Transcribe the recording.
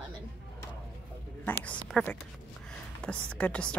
Lemon. Nice. Perfect. That's good to start.